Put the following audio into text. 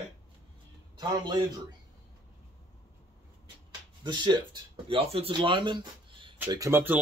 Tom Landry. The shift. The offensive linemen, they come up to the